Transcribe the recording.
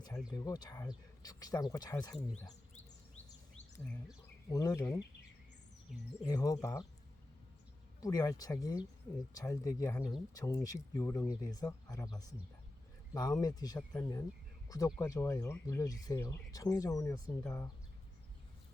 잘 되고 잘 죽지도 않고 잘 삽니다. 오늘은 애호박 뿌리 활착이 잘 되게 하는 정식 요령에 대해서 알아봤습니다. 마음에 드셨다면 구독과 좋아요 눌러주세요. 청해정원이었습니다.